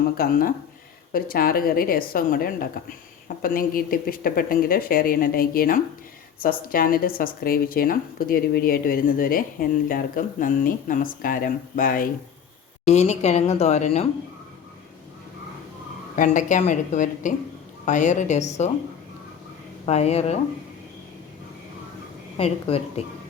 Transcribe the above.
നമുക്കന്ന് ഒരു ചാറ് കറി രസവും കൂടെ ഉണ്ടാക്കാം. അപ്പം നിങ്ങൾക്ക് ഈ ടിപ്പ് ഇഷ്ടപ്പെട്ടെങ്കിൽ ഷെയർ ചെയ്യണം, ലൈക്ക് ചെയ്യണം, ചാനൽ സബ്സ്ക്രൈബ് ചെയ്യണം. പുതിയൊരു വീഡിയോ ആയിട്ട് വരുന്നതുവരെ എല്ലാവർക്കും നന്ദി, നമസ്കാരം, ബൈ. ചീനിക്കിഴങ്ങ് തോരനും വെണ്ടയ്ക്ക മെഴുക്ക് പുരട്ടി, പയറ് രസവും പയറ് മെഴുക്ക് പുരട്ടി.